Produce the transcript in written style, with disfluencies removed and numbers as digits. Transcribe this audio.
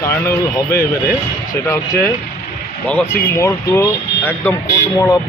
Carnival হবে এবারে, সেটা হচ্ছে ভগৎ সিং মোড় টু একদম কোর্ট মোড়।